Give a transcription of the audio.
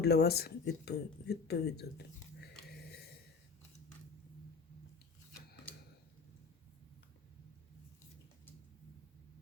Для вас відповідуть.